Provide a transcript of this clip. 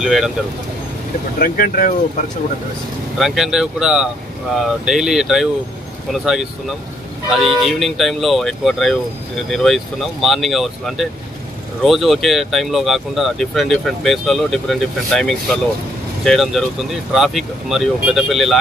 వేయడం జరుగుతుంది. ఇప్పుడు drunk and drive పరీక్షలు కూడా నిర్వహిస్తారు. Drunk and drive కూడా డైలీ డ్రైవ్ కొనసాగిస్తున్నాం. అది ఈవినింగ్ టైంలో ఎక్కువ డ్రైవ్ నిర్వహిస్తున్నాం. మార్నింగ్ అవర్స్లో అంటే రోజు ఒకే టైంలో కాకుండా డిఫరెంట్ డిఫరెంట్ ప్లేస్లలో డిఫరెంట్ డిఫరెంట్ టైమింగ్స్లలో చేయడం జరుగుతుంది. ట్రాఫిక్ మరియు పెద్దపల్లి.